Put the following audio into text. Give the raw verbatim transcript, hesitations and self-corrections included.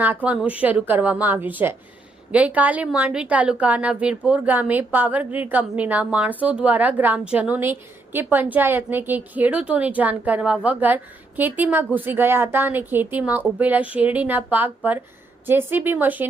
નાખવાનું શરૂ કરવામાં આવ્યું છે. ગઈકાલે માંડવી તાલુકાના વીરપોર ગામે પાવર ગ્રીડ કંપનીના માણસો દ્વારા ગ્રામજનોને કે પંચાયતને કે ખેડૂતોને જાણ કરવા વગર ખેતીમાં ઘૂસી ગયા હતા અને ખેતીમાં ઉભેલા શેરડીના પાક પર જેસીબી મશીન.